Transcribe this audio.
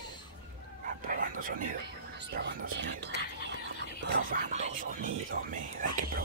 Ah, probando sonido, probando sonido. Probando sonido, me hay que probar.